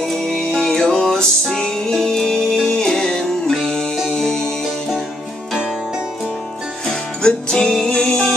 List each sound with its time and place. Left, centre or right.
0.1 s music: centre
6.9 s music: centre